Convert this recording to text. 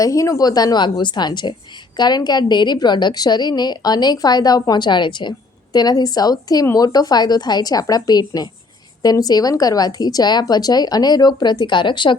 દહીંનું પોતાનું આગવું સ્થાન છે, કારણ કે આ ડેરી પ્રોડક્ટ શરીરને અનેક ફાયદાઓ પહોંચાડે છે. તેનાથી સૌથી મોટો ફાયદો થાય છે આપણા પેટને. તેનું સેવન કરવાથી ચયાપચય અને રોગપ્રતિકારક શક્તિ.